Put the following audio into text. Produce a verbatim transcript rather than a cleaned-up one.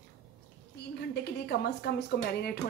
तीन घंटे के लिए कम अज़ कम इसको मैरिनेट।